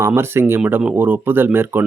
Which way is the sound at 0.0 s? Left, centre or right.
Right.